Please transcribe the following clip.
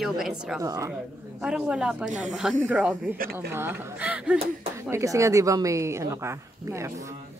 Yoga instructor. Parang wala pa naman. Grabe, mama. Eh, kasi nga, di ba may ano ka, BF?